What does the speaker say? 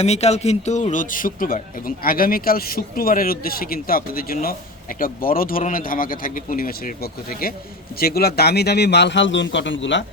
আগামীকাল কিন্তু রোজ শুক্রবার এবং আগামীকাল শুক্রবারের উদ্দেশ্যে কিন্তু আপনাদের জন্য একটা বড় ধরনের ধামাকা থাকবে পূর্ণিমা শাড়ির পক্ষ থেকে, যেগুলো দামি দামি মালহাল লোন কটনগুলা।